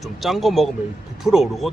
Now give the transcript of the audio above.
좀 짠 거 먹으면 부풀어 오르거든.